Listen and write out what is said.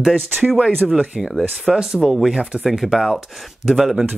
There's two ways of looking at this. First of all, we have to think about development of